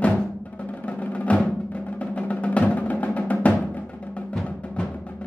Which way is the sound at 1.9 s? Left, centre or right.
Left.